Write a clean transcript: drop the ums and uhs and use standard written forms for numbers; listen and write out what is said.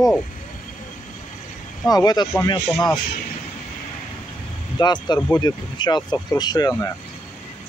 А в этот момент у нас Дастер будет мчаться в Трушены.